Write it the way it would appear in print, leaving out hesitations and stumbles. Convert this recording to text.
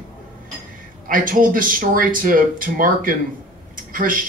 I told this story to Mark and Christian.